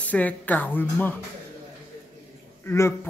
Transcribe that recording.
C'est carrément le.